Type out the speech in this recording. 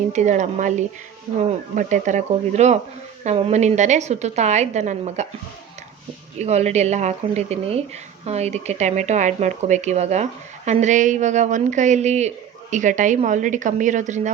ನಿಂತಿದ್ದಾಳೆ ಅಮ್ಮ ಅಲ್ಲಿ, ಬಟ್ಟೆ ತರಕ್ಕೆ ಹೋಗಿದ್ರು. ನಮ್ಮಮ್ಮನಿಂದನೇ ಸುತ್ತುತ್ತಾ ಇದ್ದ ನನ್ನ ಮಗ. ಈಗ ಆಲ್ರೆಡಿ ಎಲ್ಲ ಹಾಕ್ಕೊಂಡಿದ್ದೀನಿ. ಇದಕ್ಕೆ ಟೊಮೆಟೊ ಆ್ಯಡ್ ಮಾಡ್ಕೋಬೇಕು ಇವಾಗ. ಅಂದರೆ ಇವಾಗ ಒಂದು ಕೈಯಲ್ಲಿ ಈಗ ಟೈಮ್ ಆಲ್ರೆಡಿ ಕಮ್ಮಿ ಇರೋದ್ರಿಂದ.